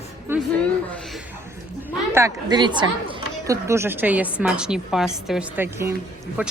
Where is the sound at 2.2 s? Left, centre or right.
Centre.